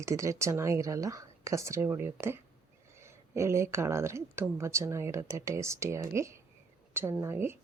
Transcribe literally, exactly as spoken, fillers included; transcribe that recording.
ಇಲ್ದಿದ್ರೆ ಚೆನ್ನಾಗಿರಲ್ಲ, ಕಸರೆ ಹೊಡೆಯುತ್ತೆ. ಎಳೆ ಕಾಳಾದರೆ ತುಂಬ ಚೆನ್ನಾಗಿರುತ್ತೆ, ಟೇಸ್ಟಿಯಾಗಿ ಚೆನ್ನಾಗಿ.